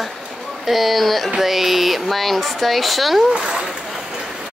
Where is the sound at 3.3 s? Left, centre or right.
Right.